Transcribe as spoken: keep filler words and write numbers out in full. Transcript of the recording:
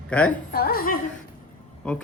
काय? ओके.